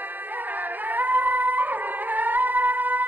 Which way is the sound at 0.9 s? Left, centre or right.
Right.